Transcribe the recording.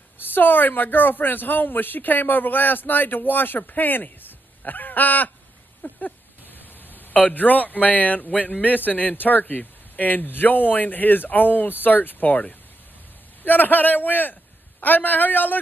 Sorry, my girlfriend's homeless. She came over last night to wash her panties. A drunk man went missing in Turkey and joined his own search party. Y'all know how that went? Hey man, who y'all looking?